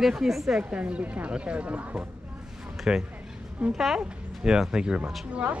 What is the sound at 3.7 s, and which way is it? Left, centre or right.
Speech, centre.